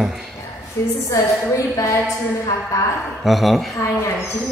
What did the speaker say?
Yeah. So this is a 3 bed, 2.5 bath. 2.9.